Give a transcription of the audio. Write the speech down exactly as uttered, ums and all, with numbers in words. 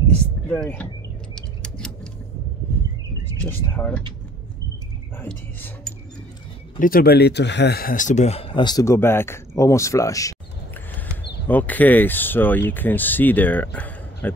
It's very, it's just hard. How it is. Little by little has to be, has to go back, almost flush. Okay, so you can see there, I